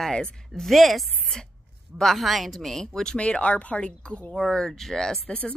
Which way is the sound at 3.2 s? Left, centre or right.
Left.